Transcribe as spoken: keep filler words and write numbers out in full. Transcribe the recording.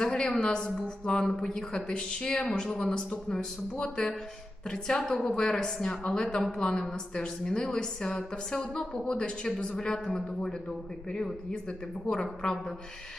Взагалі, в нас був план поїхати ще, можливо, наступної суботи, тридцятого вересня, але там плани в нас теж змінилися. Та все одно погода ще дозволятиме доволі довгий період їздити в горах, правда.